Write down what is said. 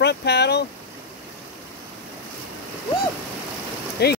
Front paddle. Woo! Hey.